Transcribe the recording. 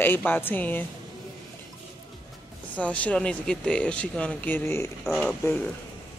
8 by 10. So she don't need to get that if she's gonna get it bigger.